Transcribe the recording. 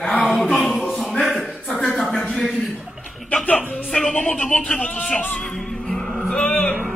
À entendre vos sornettes, sa tête a perdu l'équilibre. Docteur, c'est le moment de montrer votre science.